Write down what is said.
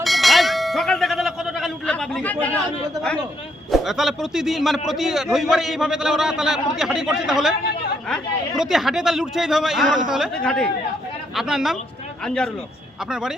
ভাই, সকাল থেকে তাহলে কত টাকা লুটলে পাবলিক? তাহলে প্রতিদিন মানে প্রতি রবিবারে এইভাবে তাহলে ওরা তাহলে প্রতি হাটে করছে, তাহলে প্রতি হাটে তাহলে লুটছে এইভাবে এই ধরনের তাহলে। ঘাটে। আপনার নাম? আনজারুল। আপনার বাড়ি?